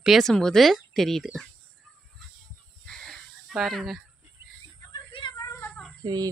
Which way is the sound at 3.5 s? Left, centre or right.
Centre.